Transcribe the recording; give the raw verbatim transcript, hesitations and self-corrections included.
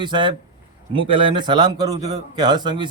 સાહેબ, હું પહેલાં એમને સલામ કરું છું કે હર્ષ સંઘવી.